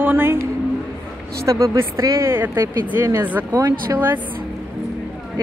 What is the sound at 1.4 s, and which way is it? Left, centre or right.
Speech, right.